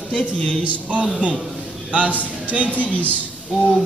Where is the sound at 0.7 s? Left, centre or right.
Right.